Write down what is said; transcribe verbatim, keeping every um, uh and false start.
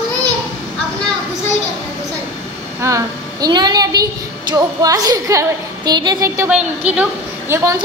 अपना गुसल कर रहा है, गुसल। हाँ, इन्होंने अभी चौकवास रखा है। तो ये देख सकते हो भाई इनकी लुक। ये कौन सा।